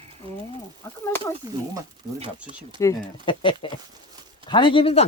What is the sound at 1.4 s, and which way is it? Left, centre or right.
Speech, centre.